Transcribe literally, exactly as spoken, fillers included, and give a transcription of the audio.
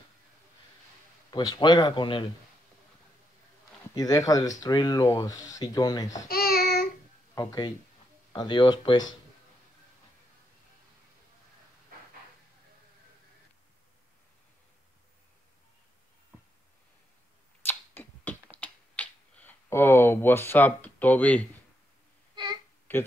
Pues juega con él. Y deja de destruir los sillones. Ok, adiós pues. Oh, what's up, Toby? ¿Qué